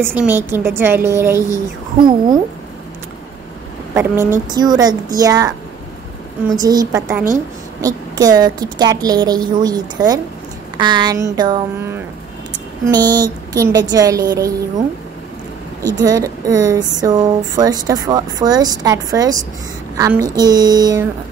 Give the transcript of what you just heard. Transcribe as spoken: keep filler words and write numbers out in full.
मैं Kinder Joy ले रही हूँ, पर मैंने क्यों रख दिया मुझे ही पता नहीं। मैं किटकैट ले रही हूँ इधर एंड um, मैं किंडर जॉय ले रही हूँ इधर। So first of first at first আমি।